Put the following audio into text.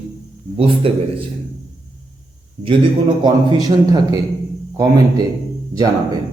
বুঝতে পেরেছেন। যদি কোনো কনফিউশন থাকে, কমেন্টে জানাবেন।